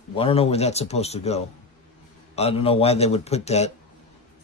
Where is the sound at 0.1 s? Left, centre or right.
Centre.